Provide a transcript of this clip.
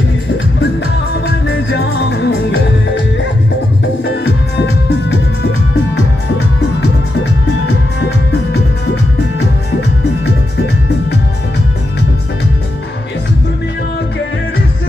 वृंदावन जाऊंगे। इस दुनिया के।